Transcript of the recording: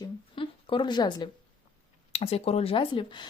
Король жезлів. Цей король жезлів.